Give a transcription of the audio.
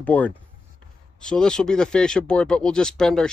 Board. So this will be the fascia board, but we'll just bend our